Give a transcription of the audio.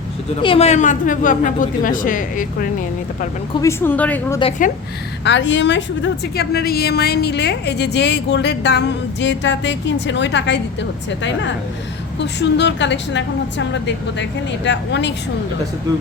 সেজন্য ইএমআই এর মাধ্যমে আপনার প্রতি মাসে এ করে নিয়ে নিতে পারবেন। খুবই সুন্দর এগুলো দেখেন। আর ইএমআই সুবিধা হচ্ছে কি, আপনারা ইএমআই নিলে এই যে যেই গোল্ডের দাম যেটাতে কিনছেন ওই টাকাই দিতে হচ্ছে, তাই না? খুব সুন্দর কালেকশন এখন হচ্ছে আমরা দেখবো। দেখেন এটা অনেক সুন্দর। এটা হচ্ছে 2।